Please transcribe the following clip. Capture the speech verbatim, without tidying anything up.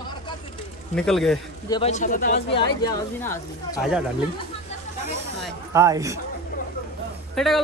निकल गए। যে ভাই ছাতাতে আসবি আয়, যে আসবি না আসবি। आजा डार्लिंग। हाय। ফেটে গেল।